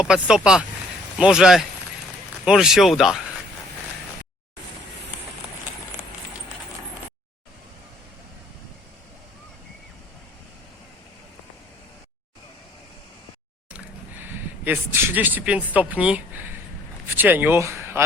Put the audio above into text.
Stopa. Może się uda. Jest 35 stopni w cieniu.